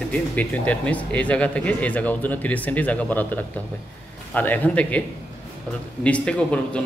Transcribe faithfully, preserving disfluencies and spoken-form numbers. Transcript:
Centi between, that means এই জায়গা থেকে এই জায়গা ওর জন্য তিরিশ সেন্টি জায়গা বরাদ্দ রাখতে হবে। আর এখান থেকে অর্থাৎ নিচ থেকে উপরের জন্য।